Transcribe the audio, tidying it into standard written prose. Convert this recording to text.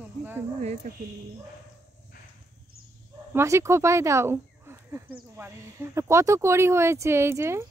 মাসি খোপায় দাও। কত কড়ি হয়েছে এই যে।